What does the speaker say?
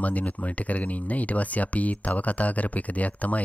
සම්බන්ධයෙනුත් monitor කරගෙන ඉන්න. ඊට පස්සේ අපි තව කතා කරපු එක දෙයක් තමයි.